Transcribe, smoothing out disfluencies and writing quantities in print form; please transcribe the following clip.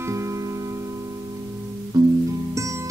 (no speech)